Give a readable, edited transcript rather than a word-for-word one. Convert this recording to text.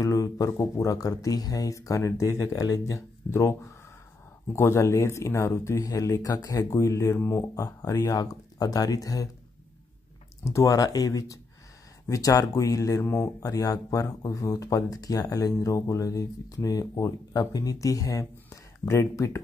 पर को पूरा करती है। इसका निर्देशक एलेजांद्रो गोंजालेज इनारितु है। लेखक है गुइलेर्मो अरियाग। आधारित है द्वारा ए विचार गुइलेर्मो अरियाग पर उत्पादित किया एलेजांद्रो गोंजालेज और अभिनीति है ब्रैड पिट।